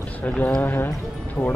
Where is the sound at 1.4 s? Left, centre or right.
Left.